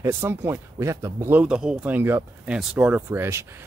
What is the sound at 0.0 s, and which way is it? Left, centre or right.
Speech, centre.